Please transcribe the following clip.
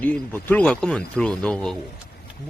뭐 들고 갈 거면 들고 넣어가고.